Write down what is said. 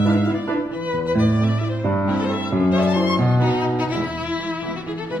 (no speech)